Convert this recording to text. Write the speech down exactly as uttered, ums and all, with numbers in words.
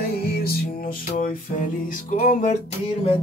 Ir si no soy feliz, convertirme.